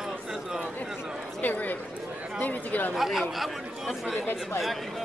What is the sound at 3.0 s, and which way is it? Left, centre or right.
Speech, centre.